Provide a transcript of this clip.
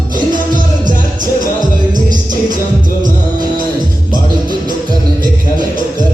দিন আমার যাচ্ছে ভালোই মিষ্টি যন্ত্রণায়, বাড়িতে দোকানে এখানে ওখানে।